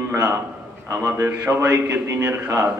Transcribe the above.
না, আমাদের সবাইকে দিনের খাদ।